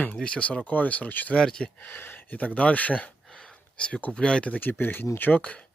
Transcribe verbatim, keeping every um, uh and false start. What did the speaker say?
двісті сорок, сорок чотири і так далі. Собі купляєте такий перехідничок.